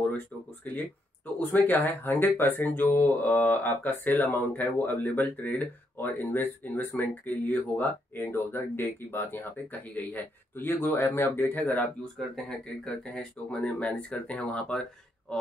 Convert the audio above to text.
Stock उसके लिए। तो उसमें क्या है, 100% जो आपका सेल अमाउंट है वो अवेलेबल ट्रेड और इन्वेस्टमेंट के लिए होगा। End of the day की बात यहाँ पे कही गई है। तो ये ग्रो ऐप में अपडेट है। अगर आप यूज़ करते हैं, ट्रेड करते हैं, स्टॉक मैनेज करते हैं वहाँ पर।